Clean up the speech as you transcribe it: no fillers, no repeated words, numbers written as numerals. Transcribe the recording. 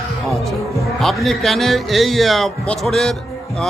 আচ্ছা, আপনি কেন এই বছরের?